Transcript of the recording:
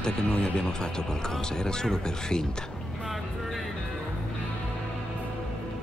Che noi abbiamo fatto qualcosa, era solo per finta.